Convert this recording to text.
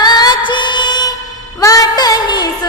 वाट ही.